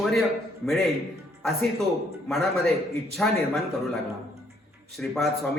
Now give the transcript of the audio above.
मिळेल अशी तो मनामध्ये इच्छा निर्माण करू लागला. श्रीपाद स्वामी.